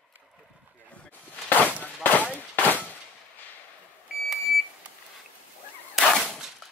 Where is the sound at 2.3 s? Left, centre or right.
Left.